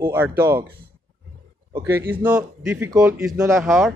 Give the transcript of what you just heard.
or our dogs. Okay, it's not difficult, it's not that hard.